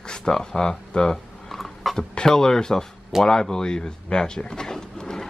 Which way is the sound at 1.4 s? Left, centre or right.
Centre.